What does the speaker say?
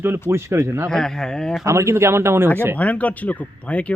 পরিষ্কার হয়েছে না ভাই? হ্যাঁ হ্যাঁ, এখন আমার কিন্তু কেমনটা মনে হচ্ছে। আগে ভয়ঙ্কর ছিল, খুব ভয়ে কেউ।